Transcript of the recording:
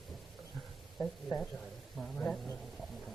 แป๊บแป๊บ มามา